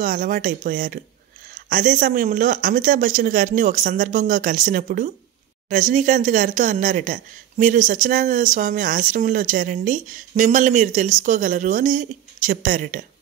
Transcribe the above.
అలవాటైపోయారు. అదే సమయంలో అమితాబ్ బచ్చన్ గారిని ఒక సందర్భంగా కలిసినప్పుడు రజనీకాంత్ గారితో అన్నారట, మీరు సచ్చిదానంద స్వామి ఆశ్రమంలో చేరండి, మిమ్మల్ని మీరు తెలుసుకోగలరు అని చెప్పారట.